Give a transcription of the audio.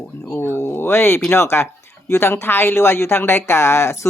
โอ้ย พี่น้องกะอยู่ทางไทยหรือว่าอยู่ทางใดกะ